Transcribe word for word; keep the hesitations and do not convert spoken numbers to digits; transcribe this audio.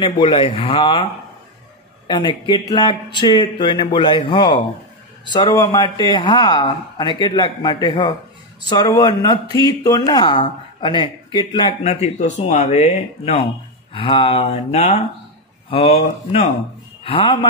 બોલાય હા અને કેટલાક છે તો એને બોલાય હ. સર્વ માટે હા અને કેટલાક માટે હ. સર્વ નથી તો ના અને કેટલાક નથી તો શું આવે? ન. હા, ના, હ, ન. હા.